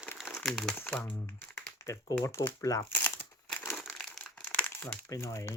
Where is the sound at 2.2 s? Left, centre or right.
Left.